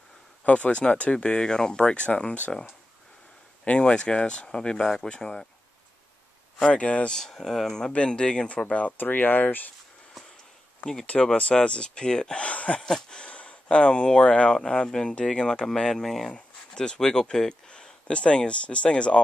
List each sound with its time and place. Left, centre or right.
0.5 s speech: left
3.6 s speech: centre
6.6 s speech: left
7.1 s speech: centre
8.9 s speech: left
11.3 s speech: left
12.8 s speech: centre
16.3 s speech: centre